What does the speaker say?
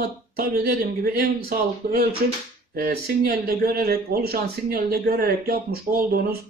Tabii dediğim gibi en sağlıklı ölçüm sinyalde görerek, oluşan sinyalde görerek yapmış olduğunuz.